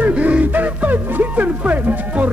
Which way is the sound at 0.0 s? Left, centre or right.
Right.